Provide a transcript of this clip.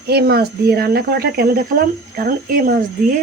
এই মাছ দিয়ে রান্না করাটা কেন দেখালাম, কারণ এই মাছ দিয়ে